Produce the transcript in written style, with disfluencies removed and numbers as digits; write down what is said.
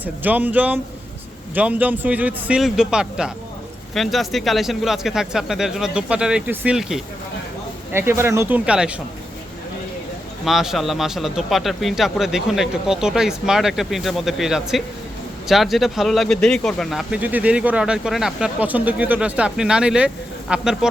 Zamzam Zamzam Swiss with silk dupatta. Fantastic কালেকশনগুলো আজকে থাকছে আপনাদের জন্য। দোপাট্টার একটু সিল্কি, একেবারে নতুন কালেকশন। মাশাআল্লাহ মাশাআল্লাহ। দোপাট্টার প্রিন্টটা আপনারা দেখুন না একটু, কতটা স্মার্ট একটা প্রিন্টের মধ্যে পেয়ে যাচ্ছি। যার যেটা ভালো লাগবে দেরি করবেন না। আপনি যদি দেরি করে অর্ডার করেন, আপনার পছন্দকৃত ড্রেসটা আপনি না নিলে আপনার।